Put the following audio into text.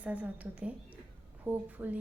जातो ते. होपफुली.